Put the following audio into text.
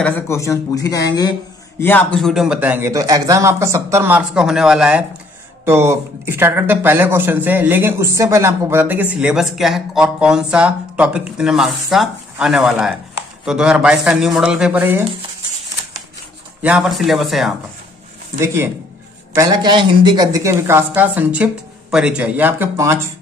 तरह से क्वेश्चन पूछे जाएंगे ये आपको इस वीडियो में बताएंगे। तो एग्जाम आपका 70 मार्क्स का होने वाला है। तो स्टार्ट करते हैं पहले क्वेश्चन से, लेकिन उससे पहले आपको बताते हैं कि सिलेबस क्या है और कौन सा टॉपिक कितने मार्क्स का आने वाला है। तो 2022 का new model paper है ये, यहाँ पर सिलेबस है। यहाँ पर देखिए पहला क्या है, हिंदी गद्य के विकास का संक्षिप्त परिचय। ये आपके 5